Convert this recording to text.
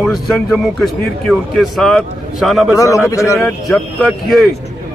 कांग्रेसजन जम्मू कश्मीर के उनके साथ शाना बशाना खड़े हैं। जब तक ये